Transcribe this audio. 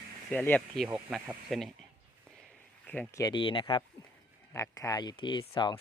เสียเรียบ T6 นะครับตัวนี้ เครื่องเกียร์ดีนะครับ ราคาอยู่ที่